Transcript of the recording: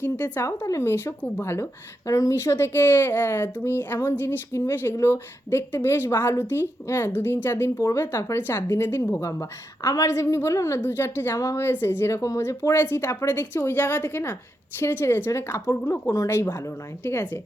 কিনতে চাও তাহলে মিশো খুব ভালো, কারণ মিশো থেকে তুমি এমন জিনিস কিনবে সেগুলো দেখতে বেশ বাহালুতি, হ্যাঁ, দুদিন 4 দিন পরবে, তারপরে 4 দিনের দিন ভোগাম্বা। আমার যেমনি বললাম না, দু চারটে জামা হয়েছে যেরকম হয়েছে পরেছি, তারপরে দেখছি ওই জায়গা থেকে না ছেড়ে ছেড়ে যাচ্ছে, মানে কাপড়গুলো কোনোটাই ভালো নয়, ঠিক আছে।